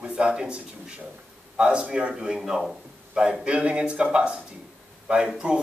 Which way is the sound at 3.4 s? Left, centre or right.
Centre.